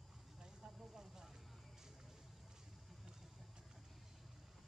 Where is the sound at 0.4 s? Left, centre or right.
Right.